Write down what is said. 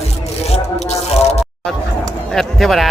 แอดเทวดา